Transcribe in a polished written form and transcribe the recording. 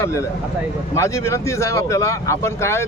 चाललेलं आहे. माझी विनंती आहे साहेब आपल्याला, आपण काय.